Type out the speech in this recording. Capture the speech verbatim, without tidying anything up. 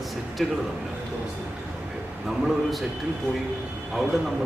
സെറ്റുകൾ തമ്മിലാണ്. നമ്മളൊരു സെറ്റിൽ പോയി അവിടെ നമ്മൾ.